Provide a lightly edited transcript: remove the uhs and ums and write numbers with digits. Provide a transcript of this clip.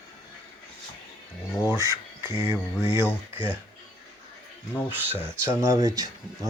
Ложки, вилки. Ну все. Це навіть.